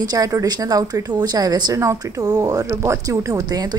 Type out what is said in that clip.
चाहे traditional outfit हो चाहे वेस्टर्न आउटफिट हो, और बहुत क्यूट होते हैं। तो।